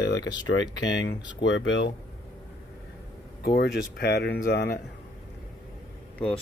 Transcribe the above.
Like a Strike King Squarebill. Gorgeous patterns on it. Little